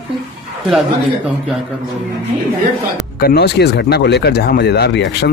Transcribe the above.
फिर आगे देखता हूँ क्या कार्रवाई। कन्नौज की इस घटना को लेकर जहां मजेदार रिएक्शन।